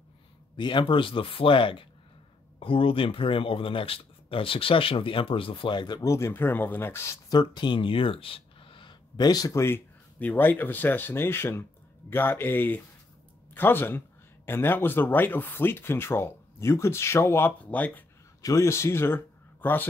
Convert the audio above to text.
The Emperors of the Flag, who ruled the Imperium over the next succession of the Emperors of the Flag that ruled the Imperium over the next 13 years. Basically, the right of assassination got a cousin, and that was the right of fleet control. You could show up like Julius Caesar crossing